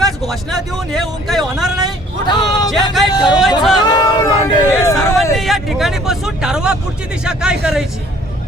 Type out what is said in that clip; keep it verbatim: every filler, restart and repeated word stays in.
घोषणा देऊन हे होऊन काही होणार नाही. जे काही ठरवायचं हे सर्वांनी या ठिकाणी बसून ठरवा, पुढची दिशा काय करायची.